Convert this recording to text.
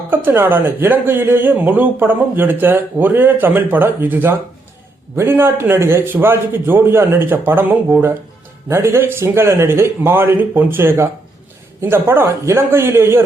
பக்கத்து நாடான இலங்கையிலேயே முழு படமும் எடுத்த ஒரே தமிழ் படம் இதுதான். வெளிநாட்டு நடிகை சிவாஜிக்கு ஜோடியா நடித்த படமும் கூட. நடிகை சிங்கள நடிகை மாலினி பொன்சேகா. இந்த படம் இலங்கையிலேயே